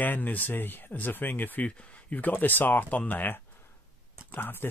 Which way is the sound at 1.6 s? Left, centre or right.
Left.